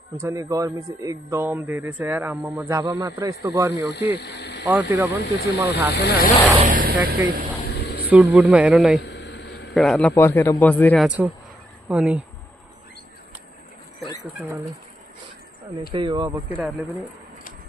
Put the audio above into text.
हुन्छ नि, गर्मी चाहिँ एकदम धेरै छ यार। आम्मामा, झापा मात्र यस्तो गर्मी हो कि अरूतिर पनि त्यो चाहिँ मलाई थाहा छैन होइन। ठ्याक्कै सुटबुटमा हेर्नु न है, केटाहरूलाई पर्खेर बसिदिइरहेको छु। अनि ट्याक्कैसँगले अनि त्यही हो, अब केटाहरूले पनि।